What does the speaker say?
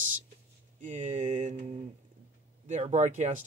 In their broadcast.